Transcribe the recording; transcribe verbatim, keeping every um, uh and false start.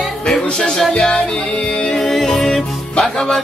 Bebushesha ryari bakaba.